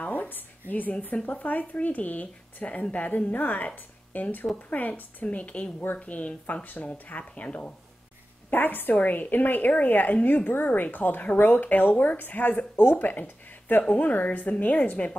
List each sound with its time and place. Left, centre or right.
0.0 s a sound: left
1.3 s a woman's voice: left
8.5 s a woman's voice: left